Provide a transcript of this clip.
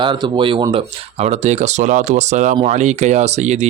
പോയിക്കൊണ്ട് അവിടത്തേക്ക് അസ്സലാത്തു വസ്സലാമു അലൈക യാ സയ്യിദി.